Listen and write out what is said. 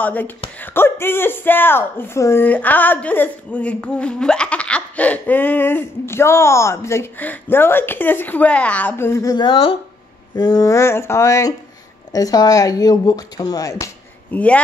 Like, go do yourself. I'm doing this crap jobs. Like, no one can this crap, you know? It's hard. It's hard. You work too much. Yeah.